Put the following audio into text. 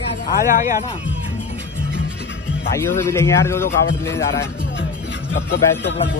आज आ गया ना, भाइयों से मिलेंगे यार, जो जो कावड़ लेने जा रहा है, सबको best of luck.